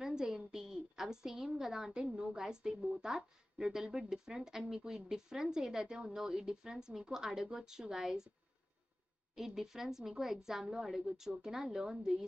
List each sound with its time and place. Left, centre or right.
0.0 s a sound: centre
2.1 s a woman's voice: centre
9.3 s a woman's voice: centre